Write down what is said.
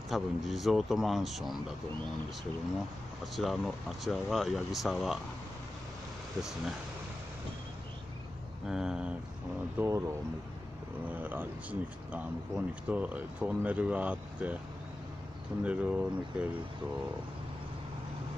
多分リゾートマンションだと思うんですけども、あちらが八木沢ですね。この道路をあっちに向こうに行くとトンネルがあって、トンネルを抜けると。